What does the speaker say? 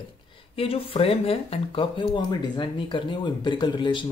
ये जो फ्रेम है एंड कप है वो हमें डिजाइन नहीं करनी है, वो एम्पिरिकल रिलेशन।